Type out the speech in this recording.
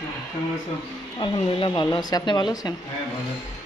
কেমন আছো? আলহামদুলিল্লাহ ভালো আছি, আপনি ভালো আছেন? হ্যাঁ ভালো।